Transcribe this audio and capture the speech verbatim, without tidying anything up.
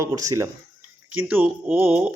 করছিলাম, কিন্তু ও।